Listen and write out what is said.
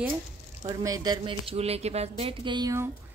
और मैं इधर मेरे चूल्हे के पास बैठ गई हूँ।